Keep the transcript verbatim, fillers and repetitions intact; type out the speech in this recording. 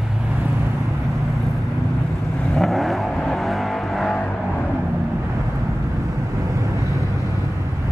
(no speech)